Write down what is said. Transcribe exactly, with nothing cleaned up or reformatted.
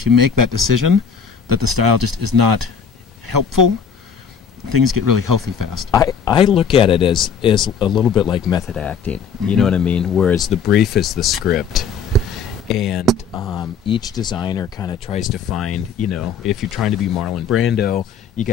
You make that decision that the style just is not helpful, things get really healthy fast. I, I look at it as, as a little bit like method acting, you know Mm-hmm. what I mean? Whereas the brief is the script. And um, each designer kinda tries to find, you know, if you're trying to be Marlon Brando, you got